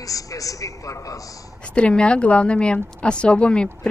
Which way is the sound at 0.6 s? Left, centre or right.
Left.